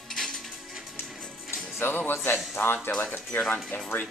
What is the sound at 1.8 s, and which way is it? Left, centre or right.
Speech, left.